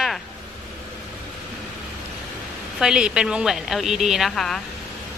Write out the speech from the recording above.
ไฟหรี่เป็นวงแหวน LED นะคะ